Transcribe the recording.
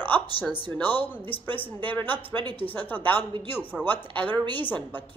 Options, you know. This person, they were not ready to settle down with you for whatever reason, but